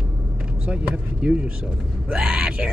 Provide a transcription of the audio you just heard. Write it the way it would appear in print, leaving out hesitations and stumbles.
It's like you have to use yourself.